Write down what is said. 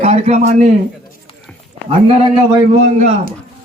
కార్యక్రమాన్ని అంగరంగ వైభవంగా.